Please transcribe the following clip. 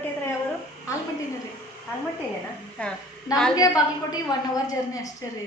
ಅಂದ್ರೆ ಯಾವರು? ಆಲ್ಮಟ್ಟಿನ ರೀ. ಆಲ್ಮಟ್ಟಿನೇನಾ? ಹಾಂ. ನಮಗೆ ಬಾಗಲಕೋಟೆ 1 ಅವರ್ ಜರ್ನಿ ಅಷ್ಟೇ ರೀ.